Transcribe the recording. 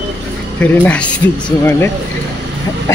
फेरि नाचिदिन्छु मैले।